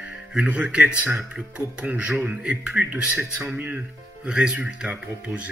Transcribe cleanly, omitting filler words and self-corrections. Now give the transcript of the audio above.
Une requête simple, cocon jaune et plus de 700 000 résultats proposés.